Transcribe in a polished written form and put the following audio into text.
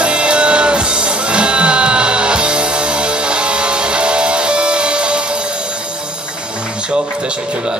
Çok teşekkürler.